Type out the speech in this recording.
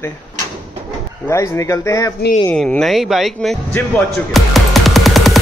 Guys निकलते हैं अपनी नई बाइक में, जिम पहुंच चुके हैं।